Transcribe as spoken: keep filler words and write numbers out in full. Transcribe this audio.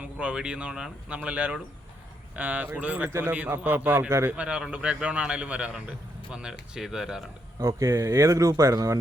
നമുക്ക് പ്രൊവൈഡ് ചെയ്യുന്നതുകൊണ്ടാണ് നമ്മളെല്ലാവരോടും ആ, കൂടുതൽ recommend ചെയ്യുന്നത്. അപ്പോൾ അപ്പോൾ ആൾക്കാർ വരാറുണ്ട്. ബ്രേക്ക് ഡൗൺ ആണെങ്കിലും വരാറുണ്ട്, വന്ന് ചെയ്തു തരാറുണ്ട്. ഓക്കെ, ഏത് ഗ്രൂപ്പായിരുന്നു വണ്ടി?